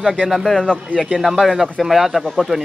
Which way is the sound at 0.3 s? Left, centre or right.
Centre.